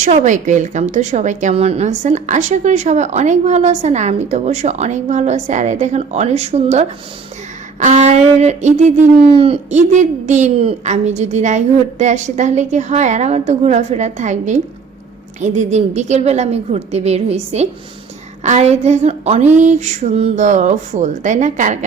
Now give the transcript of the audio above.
সবাইকে welcome. তো সবাই কেমন আছেন? আশা করি সবাই অনেক ভালো আছেন। আমি তো অবশ্য অনেক ভালো আছি। আর এই দেখেন অনেক সুন্দর। আর ঈদের দিন আমি যদি নাই ঘুরতে আসি তাহলে কি হয়? আর আমার তো ঘোরাফেরা থাকবেই। ঈদের দিন বিকেলবেলা আমি ঘুরতে বের হয়েছি। আর এই দেখেন অনেক সুন্দর ফুল, তাই না? কার কার